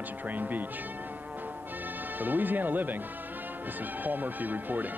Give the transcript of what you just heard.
Pontchartrain Beach. For Louisiana Living, this is Paul Murphy reporting.